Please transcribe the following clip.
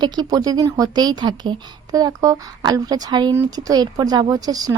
এটা কি প্রতিদিন হতেই থাকে। তো দেখো আলুটা ছাড়িয়ে নিচ্ছি। তো এরপর যাবো হচ্ছে।